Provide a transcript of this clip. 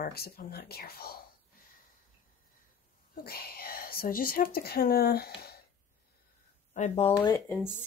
Marks if I'm not careful. Okay, so I just have to kind of eyeball it and